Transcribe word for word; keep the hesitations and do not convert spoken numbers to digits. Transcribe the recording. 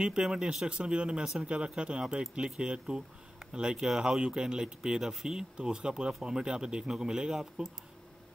Fee payment instruction भी उन्होंने mention कर रखा है, तो यहाँ पे click here to like how you can like pay the fee, तो उसका पूरा फॉर्मेट यहाँ पे देखने को मिलेगा आपको।